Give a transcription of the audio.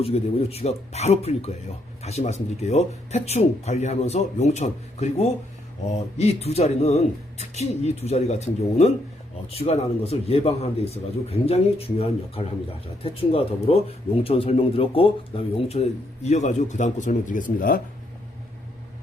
주게 되면 쥐가 바로 풀릴 거예요. 다시 말씀드릴게요. 태충 관리하면서 용천, 그리고 이 두 자리는 특히 이 두 자리 같은 경우는 쥐가 나는 것을 예방하는 데 있어가지고 굉장히 중요한 역할을 합니다. 자, 태충과 더불어 용천 설명드렸고, 그 다음에 용천에 이어가지고 그 다음 거 설명드리겠습니다.